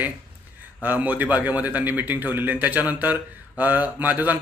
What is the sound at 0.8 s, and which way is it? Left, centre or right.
A man's voice, right.